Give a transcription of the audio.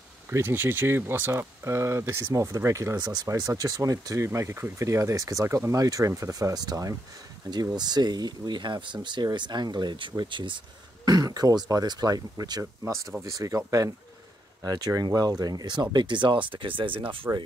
Greetings YouTube, what's up? This is more for the regulars, I suppose. I just wanted to make a quick video of this because I got the motor in for the first time, and you will see we have some serious anglage, which is caused by this plate, which must have obviously got bent during welding. It's not a big disaster because there's enough room.